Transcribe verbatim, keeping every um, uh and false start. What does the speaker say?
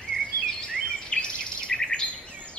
(no speech)